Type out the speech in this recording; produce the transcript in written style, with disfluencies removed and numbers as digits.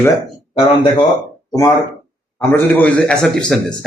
কারণ দেখো তোমার আমরা যদি বলি যে অ্যাসার্টিভ সেন্টেন্স।